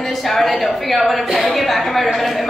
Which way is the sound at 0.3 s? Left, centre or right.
Centre.